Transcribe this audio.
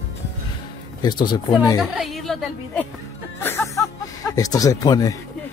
Esto se pone. Se van a reír los del video. Esto se pone.